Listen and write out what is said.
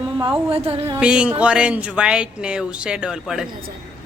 મમ્મા, આવું weather. Pink, orange, white ને એવું શેડો પડે.